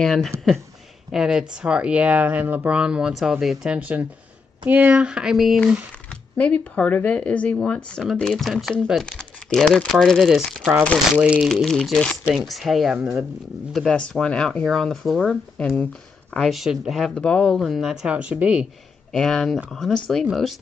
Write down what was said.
And it's hard. Yeah, and LeBron wants all the attention. Yeah, I mean, maybe part of it is he wants some of the attention, but the other part of it is probably he just thinks, hey, I'm the best one out here on the floor, and I should have the ball, and that's how it should be. And honestly, most